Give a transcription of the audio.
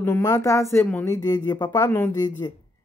No matter say money dey there, papa no dey there.